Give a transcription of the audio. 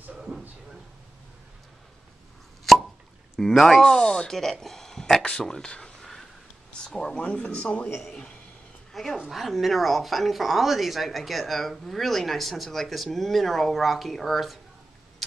Nice. Oh, did it. Excellent. Score one for the sommelier. I get a lot of mineral. I mean, from all of these, I get a really nice sense of like this mineral rocky earth.